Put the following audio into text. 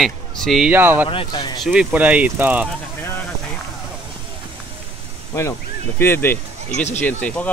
Sí, ya va. Subid por ahí, está. Bueno, despídete. ¿Y qué se siente?